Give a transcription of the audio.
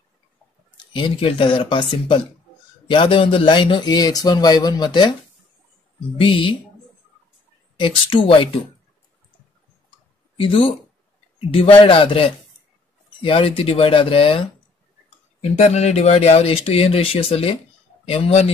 ಏನು ಕೇಳ್ತಾ ಇದಾರಪ್ಪ? ಸಿಂಪಲ್, ಯಾವುದೇ ಒಂದು line A x1 y1 ಮತ್ತೆ B x2 y2 ಇದು ಡಿವೈಡ್ ಆದ್ರೆ, ಯಾವ ರೀತಿ ಡಿವೈಡ್ ಆದ್ರೆ, ಇಂಟರ್ನಲಿ ಡಿವೈಡ್ ಯಾವ ಎಷ್ಟು ಏನು ರೇಷಿಯೋಸ್ ಅಲ್ಲಿ M1.